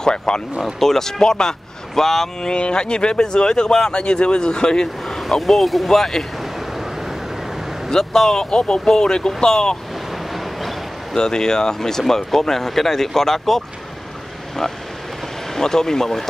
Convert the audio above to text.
Khỏe khoắn, tôi là sport mà. Và hãy nhìn phía bên dưới thưa các bạn, hãy nhìn phía bên dưới, ống bô cũng vậy, rất to, ốp ống bô này cũng to. Giờ thì mình sẽ mở cốp này, cái này thì có đá cốp. Đấy. Mà thôi mình mở bằng